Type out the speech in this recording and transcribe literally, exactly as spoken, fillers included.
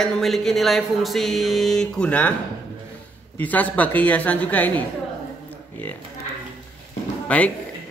Memiliki nilai fungsi guna, bisa sebagai hiasan juga ini. Ya. Baik.